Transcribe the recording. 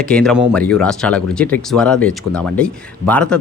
కేంద్రము మరియు రాష్ట్రాల గురించి ట్రిక్స్ ద్వారా నేర్చుకుందామండి. భారత.